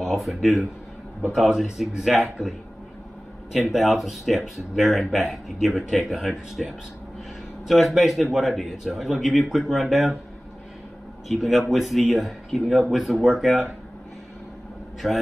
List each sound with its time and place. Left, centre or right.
0.0 s speech: centre
3.5 s speech: centre
11.2 s speech: centre
15.0 s speech: centre